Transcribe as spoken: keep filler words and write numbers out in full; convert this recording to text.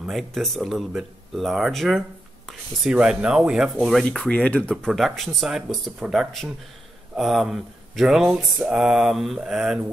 Make this a little bit larger. You see right now we have already created the production site with the production um, journals, um, and